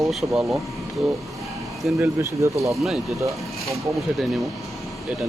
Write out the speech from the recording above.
অবশ্য ভালো। তো 3 রিয়াল বেশি দিয়ে তো লাভ নাই, যেটা কম পাবো সেটাই নেবো। এটা।